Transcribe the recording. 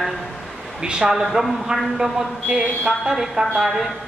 বিশাল ব্রহ্মাণ্ড মধ্যে কাতারে কাতারে।